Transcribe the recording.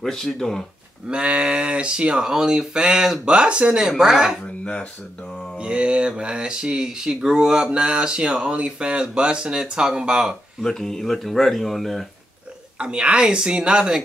What's she doing? Man, she on OnlyFans busting it, bruh. Vanessa, dog. Yeah, man. She grew up now. She on OnlyFans busting it, talking about looking ready on there. I mean, I ain't seen nothing.